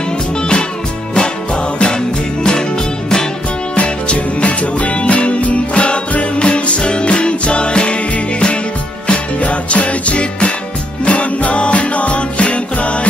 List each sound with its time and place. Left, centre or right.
0.4 s music: left
3.7 s music: left